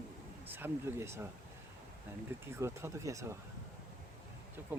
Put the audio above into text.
삶 중에서 느끼고 터득해서 조금.